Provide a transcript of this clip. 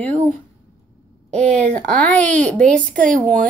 Do is I basically want